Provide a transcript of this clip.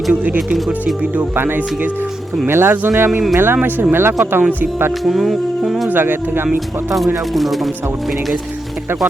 Video editing করছি, video বানাইছি guys. তো মেলার জন্য আমি মেলা মাসের মেলা কথা শুনছি, বাট কোনো কোনো জায়গায় থেকে আমি কথা হই না, কোনো রকম সাপোর্ট পাই না গাইস। একটা কথা।